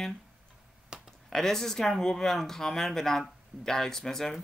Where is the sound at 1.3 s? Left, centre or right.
Centre.